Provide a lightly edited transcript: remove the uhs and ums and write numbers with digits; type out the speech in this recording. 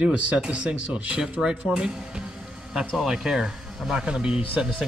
Do is set this thing so it'll shift right for me. That's all I care. I'm not going to be setting this thing.